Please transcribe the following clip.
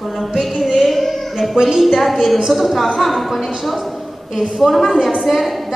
Con los peques de la escuelita, que nosotros trabajamos con ellos, formas de hacer.